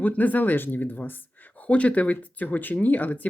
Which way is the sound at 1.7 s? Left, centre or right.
Left.